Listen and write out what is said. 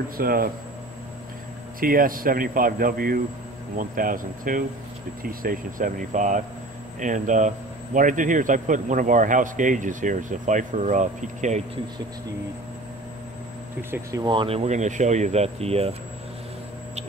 It's TS75W 1002, the T-Station 75, and what I did here is I put one of our house gauges here. It's a Pfeiffer PK 261, and we're going to show you that the